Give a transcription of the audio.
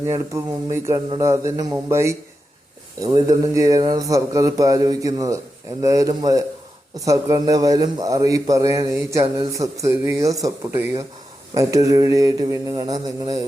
തെരഞ്ഞെടുപ്പ് മുമ്പിൽ കണ്ടുകൊണ്ട് അതിന് മുമ്പായി വിതരണം ചെയ്യാനാണ് സർക്കാർ ഇപ്പോൾ ആലോചിക്കുന്നത്. എന്തായാലും സർക്കാരിന്റെ വരും അറിയിപ്പ് അറിയാൻ ഈ ചാനൽ സബ്സ്ക്രൈബ് ചെയ്യുക, സപ്പോർട്ട് ചെയ്യുക. മറ്റൊരു വീഡിയോ ആയിട്ട് വീണ്ടും കാണാം. നിങ്ങളെ.